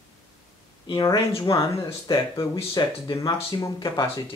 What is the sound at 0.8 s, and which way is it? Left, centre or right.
Speech, centre.